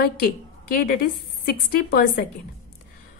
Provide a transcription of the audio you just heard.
K, K that is 60 per second.